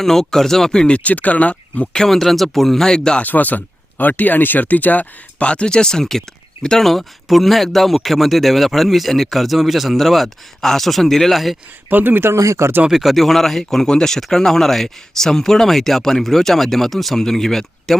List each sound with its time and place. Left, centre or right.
0.0 s speech: centre
0.7 s speech: left
0.9 s speech: left
2.0 s speech: centre
3.2 s speech: left
5.4 s speech: left
6.8 s speech: centre
11.9 s speech: right
12.9 s speech: centre